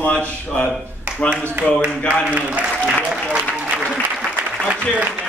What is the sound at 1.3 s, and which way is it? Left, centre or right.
Speech, centre.